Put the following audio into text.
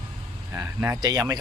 น่าจะยังไม่